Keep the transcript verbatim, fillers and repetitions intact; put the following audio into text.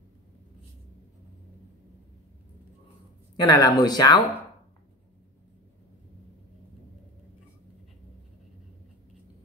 Cái này là mười sáu.